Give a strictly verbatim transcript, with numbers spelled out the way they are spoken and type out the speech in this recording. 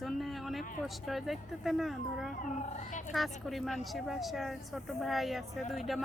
জন্য অনেক কষ্ট হয়ে যাইতেছে না, ধরো এখন কাজ করি মানুষের বাসায়, ছোট ভাই আছে দুইটা।